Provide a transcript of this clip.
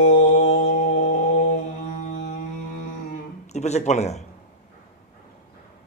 இப்போ செக் பண்ணுங்கள்.